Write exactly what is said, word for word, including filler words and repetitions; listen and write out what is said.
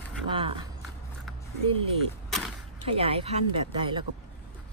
ว่าลิลลี่ขยายพันธุ์แบบใดแล้วก็